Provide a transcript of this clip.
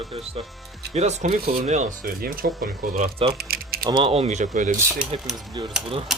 Arkadaşlar. Biraz komik olur, ne yalan söyleyeyim. Çok komik olur hatta. Ama olmayacak öyle bir şey. Hepimiz biliyoruz bunu.